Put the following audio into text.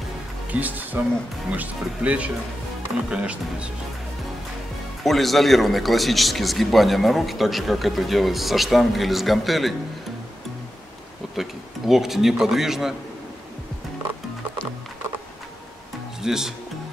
Кисть саму, мышцы предплечья, ну и, конечно, бицепс. Более изолированные классические сгибания на руки, так же, как это делается со штангой или с гантелей. Вот такие. Локти неподвижно. Здесь.